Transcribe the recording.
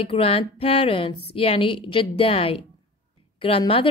Grandparents يعني جداي. Grandmother.